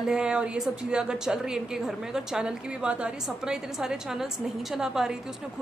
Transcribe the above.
है और ये सब चीज़ें अगर चल रही है इनके घर में, अगर चैनल की भी बात आ रही है, सपना इतने सारे चैनल्स नहीं चला पा रही थी, उसने खुद।